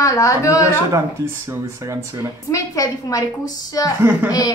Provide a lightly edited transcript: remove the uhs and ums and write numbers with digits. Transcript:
La adoro. Mi piace tantissimo questa canzone. Smettila di fumare Kush e